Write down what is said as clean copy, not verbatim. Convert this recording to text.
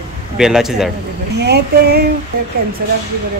बेलाचें झाड. हें तें कॅन्सराक बी बरें.